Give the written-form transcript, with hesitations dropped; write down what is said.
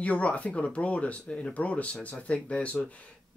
You're right. I think in a broader sense, I think there's a.